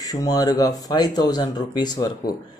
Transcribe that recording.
సుమారుగా 5000 రూపీస్ వరకు.